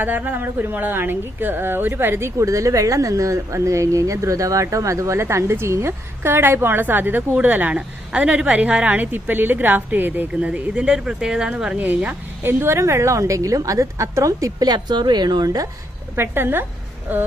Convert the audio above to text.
സാധാരണ നമ്മുടെ കുരുമുളകാണെങ്കിൽ ഒരു പരിധി കൂടുതൽ വെള്ളം നിന്ന് വന്നു കഴിഞ്ഞ് കഴിഞ്ഞാൽ ദ്രുതവാട്ടവും അതുപോലെ തണ്ട് ചീഞ്ഞ് കേടായി പോകാനുള്ള സാധ്യത കൂടുതലാണ്. അതിനൊരു പരിഹാരമാണ് ഈ തിപ്പലിയിൽ ഗ്രാഫ്റ്റ് ചെയ്തേക്കുന്നത്. ഇതിന്റെ ഒരു പ്രത്യേകത എന്ന് പറഞ്ഞു കഴിഞ്ഞാൽ എന്തോരം വെള്ളം ഉണ്ടെങ്കിലും അത് അത്രയും തിപ്പലി അബ്സോർബ് ചെയ്യണമുണ്ട് പെട്ടെന്ന്.